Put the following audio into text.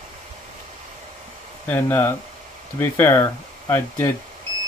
And to be fair, I did